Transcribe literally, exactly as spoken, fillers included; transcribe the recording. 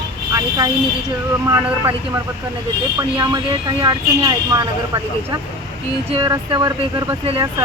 आणि काही निधीचे महानगरपालिकेमार्फत करण्यात येते. पण यामध्ये काही अडचणी आहेत महानगरपालिकेच्या, की जे रस्त्यावर बेघर बसलेले असतात.